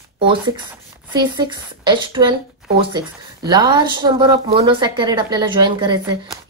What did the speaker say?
O6, C6H12O6. Large number of monosaccharide आपल्याला join करायचंय.